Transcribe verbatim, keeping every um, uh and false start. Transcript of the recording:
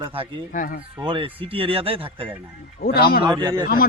থাকি। হ্যাঁ হ্যাঁ শহরে সিটি এরিয়াতেই থাকতে যাই না। ওটা আমার গ্রাম্য এরিয়াতেই। আমার।